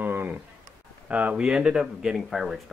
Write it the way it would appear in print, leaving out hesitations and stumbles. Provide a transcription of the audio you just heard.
We ended up getting fireworks.